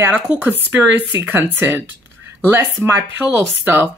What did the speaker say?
Fanatical conspiracy content, less MyPillow stuff.